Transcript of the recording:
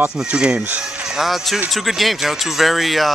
Thoughts on the two games? Two good games. You know, two very.